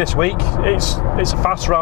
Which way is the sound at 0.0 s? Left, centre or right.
Centre.